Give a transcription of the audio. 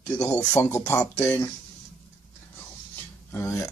Do the whole Funko Pop thing.